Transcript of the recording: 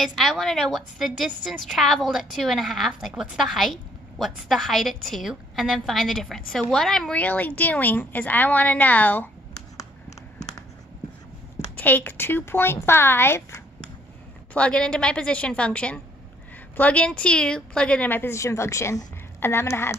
Is I want to know what's the distance traveled at 2.5, like what's the height? What's the height at 2, and then find the difference. So what I'm really doing is I want to know, take 2.5, plug it into my position function, plug in 2, plug it into my position function, and I'm going to have